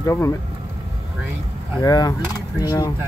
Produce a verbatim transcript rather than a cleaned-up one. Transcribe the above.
Government. Great. I Yeah, really appreciate you know. that.